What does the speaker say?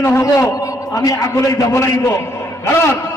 নহ'ব, আমি আগলৈ যাব লাগিব, কাৰণ।